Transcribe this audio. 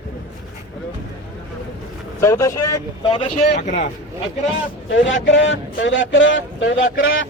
1400, 1400. 11. 11, 14 11, 14 11, 14 11.